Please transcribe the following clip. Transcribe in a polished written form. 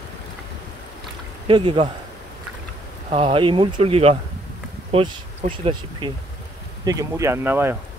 여기가 이 물줄기가 보시다시피 여기 물이 안 나와요.